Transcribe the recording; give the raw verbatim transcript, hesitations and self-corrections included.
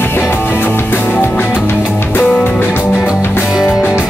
(no speech)